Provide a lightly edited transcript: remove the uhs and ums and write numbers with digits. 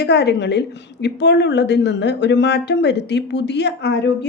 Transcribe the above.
കാര്യങ്ങളിൽ ഇപ്പോഴുള്ളതിൽ നിന്ന് ഒരു മാറ്റം വരുത്തി പുതിയ ആരോഗ്യ.